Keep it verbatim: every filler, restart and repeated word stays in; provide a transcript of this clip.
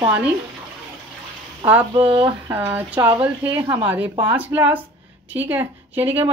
पानी। अब चावल थे हमारे पाँच गिलास, ठीक है, यानी कि।